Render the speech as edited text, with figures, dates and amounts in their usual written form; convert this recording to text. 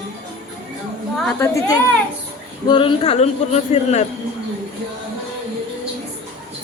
आता तिथे वरून खालून पूर्ण फिरणार.